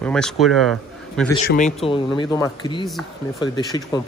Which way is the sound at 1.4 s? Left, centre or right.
Left.